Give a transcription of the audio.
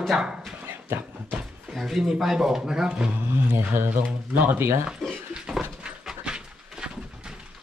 จับ จับ อย่างที่มีป้ายบอกนะครับ เนี่ยเธอต้องรอดอีกแล้ว